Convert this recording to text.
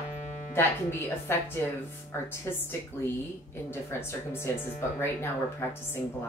That can be effective artistically in different circumstances, but right now we're practicing